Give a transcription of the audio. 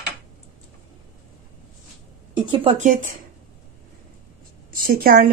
2 paket şekerli.